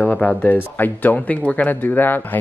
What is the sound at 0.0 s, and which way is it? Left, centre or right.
Speech, centre.